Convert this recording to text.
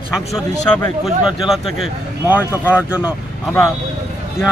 সাংসদ হিসাবে কোচবিহার জেলা থেকে মনোনীত করার জন্য আমরা।